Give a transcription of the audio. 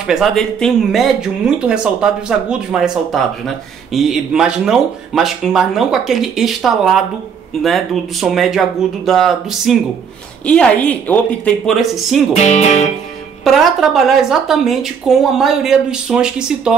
Pesado, ele tem um médio muito ressaltado e os agudos mais ressaltados, né? Mas não com aquele estalado, né, do som médio agudo do single. E aí eu optei por esse single para trabalhar exatamente com a maioria dos sons que se tocam.